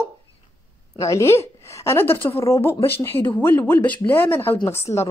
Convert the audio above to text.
عليه. أنا درته في الروبو باش نحيدو هو الأول، باش بلا ما نعاود نغسل.